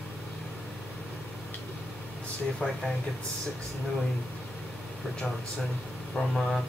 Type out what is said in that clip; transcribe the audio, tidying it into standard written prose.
Let's see if I can get 6 million for Johnson from